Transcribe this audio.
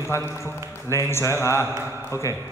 翻幅靚相啊！OK。